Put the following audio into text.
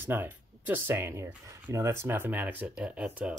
Knife. Just saying here. You know, that's mathematics at